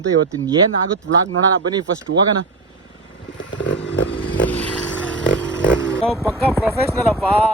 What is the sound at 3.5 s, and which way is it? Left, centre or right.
Motorcycle, left.